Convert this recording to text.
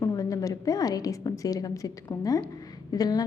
உளுந்தம்பருப்பு, அரை டீஸ்பூன் சீரகம் சேர்த்துக்கோங்க. இதெல்லாம்.